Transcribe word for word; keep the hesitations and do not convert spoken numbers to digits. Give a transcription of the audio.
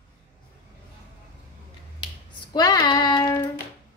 Square.